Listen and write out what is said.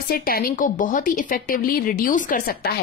से टैनिंग को बहुत ही इफेक्टिवली रिड्यूस कर सकता है।